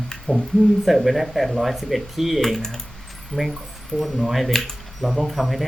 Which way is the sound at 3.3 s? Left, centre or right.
Left.